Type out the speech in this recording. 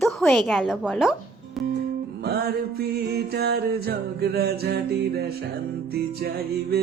হয়ে গেল বলো। মারপিট আর ঝগড়া ঝাঁটিরা শান্তি চাইবে।